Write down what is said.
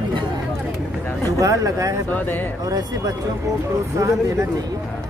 जुगाड़ लगाया है और ऐसे बच्चों को प्रोत्साहन देना चाहिए।